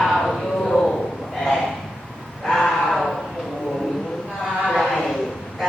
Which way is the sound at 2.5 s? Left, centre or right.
Centre.